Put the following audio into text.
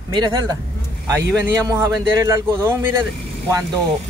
Mire, Zelda, ahí veníamos a vender el algodón, mire, cuando